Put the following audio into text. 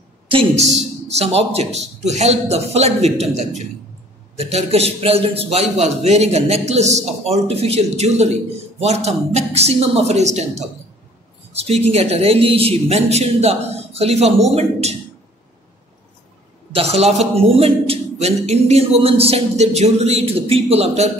Things, some objects to help the flood victims actually. The Turkish president's wife was wearing a necklace of artificial jewelry worth a maximum of Rs 10,000. Speaking at a rally, she mentioned the Khalifa movement, the Khilafat movement, when Indian women sent their jewelry to the people of Turkey.